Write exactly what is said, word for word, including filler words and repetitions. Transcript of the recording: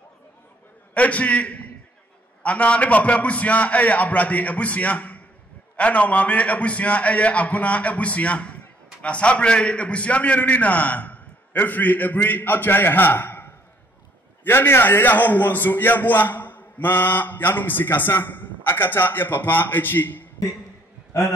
Akyi anaa ne papa abusua ɛyɛ Abrade abusua, ɛna ɔmaame abusua ɛyɛ Agona abusua. Na saa berɛ yi abusua mmienu nyinaa efiri Ebiri atoa yɛ ha. Yɛne a yɛyɛ ahɔhoɔ nso yɛboa ma yɛanom sikasa akata yɛ papa akyi.